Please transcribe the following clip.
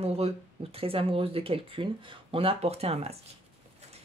Amoureux ou très amoureuse de quelqu'un, on a porté un masque.